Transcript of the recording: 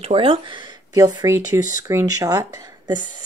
Tutorial. Feel free to screenshot this.